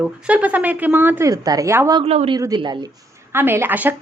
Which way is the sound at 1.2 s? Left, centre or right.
Right.